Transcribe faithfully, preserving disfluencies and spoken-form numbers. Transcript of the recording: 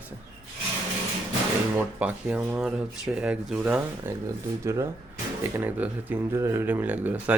এই মোট পাখি আমার হচ্ছে এক জোড়া, এক জোড়া, দুই জোড়া, এখানে এক জোড়া আছে, তিন জোড়া, এগুলো মিলে এক জোড়া, চার।